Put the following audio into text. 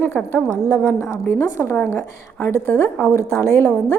கட்ட வல்லவன் அப்படின்னு சொல்கிறாங்க. அடுத்தது அவர் தலையில் வந்து